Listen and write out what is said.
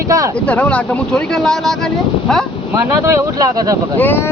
એ તને લાગે હું ચોરી કરી લાયા લાગે ને? હા. મને તો એવું જ લાગે છે ભગત. એ.